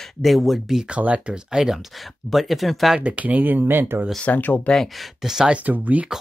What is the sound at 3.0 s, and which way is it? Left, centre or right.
Speech, right.